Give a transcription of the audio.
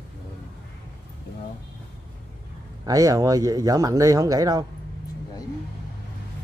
Được không? Ấy rồi dở mạnh đi không gãy đâu. Gãy.